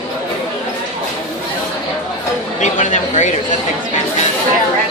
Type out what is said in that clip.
Need one of them graters. That thing's fantastic.